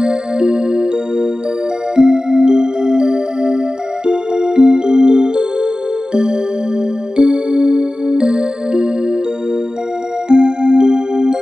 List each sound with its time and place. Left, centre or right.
0.0 s music: right
7.2 s music: right
10.2 s music: right